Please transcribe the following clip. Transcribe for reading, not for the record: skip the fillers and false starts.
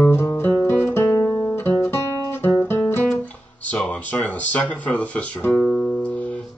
So I'm starting on the second fret of the fifth string.